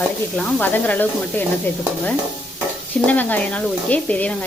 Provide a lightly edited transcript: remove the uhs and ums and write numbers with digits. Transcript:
வதக்கிக்கலாம். வதங்குற அளவுக்கு மட்டும் எண்ணெய் சேர்த்துக்கோங்க. சின்ன வெங்காயம்னாலும் ஓகே, பெரிய வெங்காயம்.